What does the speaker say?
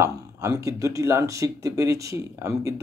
আমি কি দুটি লাইন শিখতে পেরেছি? আমি কি?